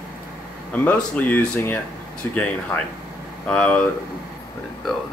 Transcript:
I'm mostly using it to gain height.